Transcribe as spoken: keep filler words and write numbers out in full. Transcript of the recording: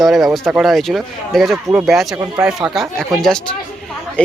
দেওয়ার ব্যবস্থা করা হয়েছিল। দেখেছো, পুরো ব্যাচ এখন প্রায় ফাঁকা, এখন জাস্ট।